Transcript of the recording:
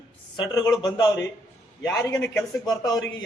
ಸಟ್ರುಗಳು ಬಂದಾವ್ರಿ. ಯಾರಿಗೇನ ಕೆಲ್ಸಕ್ಕೆ ಬರ್ತಾವ್ರಿಗೆ.